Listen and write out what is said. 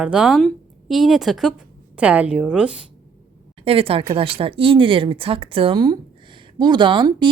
İğne takıp terliyoruz. Evet arkadaşlar, iğnelerimi taktım. Buradan